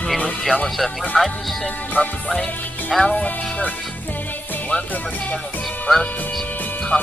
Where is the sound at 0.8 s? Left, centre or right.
Centre.